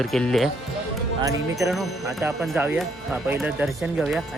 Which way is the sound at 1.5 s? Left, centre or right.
Centre.